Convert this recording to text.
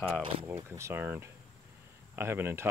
Hive, I'm a little concerned. I have an entire